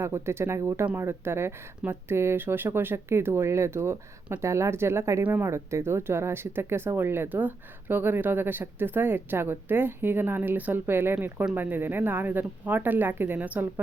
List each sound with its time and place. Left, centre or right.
0.0 s speech: right